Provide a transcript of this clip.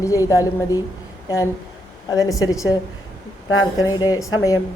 ചെയ്താലും മതി. ഞാൻ അതനുസരിച്ച് പ്രാർത്ഥനയുടെ സമയം.